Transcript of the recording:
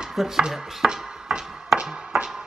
Footsteps.